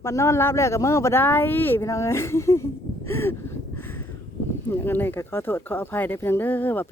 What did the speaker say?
มันนอนรับแล้วก็เมื่อบ่ได้พี่น้องเอ้ย อย่างนั้นก็ขอโทษขออภัยได้อพี่น้องเด้อว่า